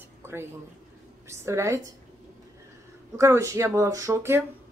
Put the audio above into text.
В Украине. Представляете? Ну, короче, я была в шоке.